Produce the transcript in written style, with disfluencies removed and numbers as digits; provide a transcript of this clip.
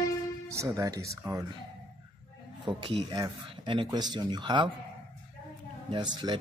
So that is all for key F. Any question you have, just let